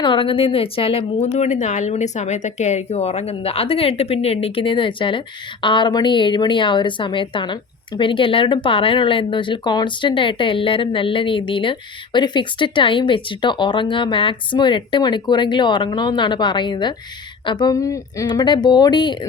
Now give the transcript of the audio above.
ഉറങ്ങുന്നതെന്ന് വെച്ചാൽ 3 മണി 4 മണി സമയത്തൊക്കെ ആയിരിക്കും ഉറങ്ങുന്നത്. അത് കഴിഞ്ഞിട്ട് പിന്നെ എണീക്കുന്നതെന്ന് വെച്ചാൽ 6 മണി 7 മണി ആ ഒരു സമയത്താണ്. അപ്പോൾ എനിക്ക് എല്ലാവരോടും പറയാനുള്ളത് എന്താണെന്ന് വെച്ചാൽ കോൺസ്റ്റൻ്റായിട്ട് എല്ലാവരും നല്ല രീതിയിൽ ഒരു ഫിക്സ്ഡ് ടൈം വെച്ചിട്ട് ഉറങ്ങുക. മാക്സിമം ഒരു 8 മണിക്കൂറെങ്കിലും ഉറങ്ങണമെന്നാണ് പറയുന്നത്. അപ്പം നമ്മുടെ ബോഡി.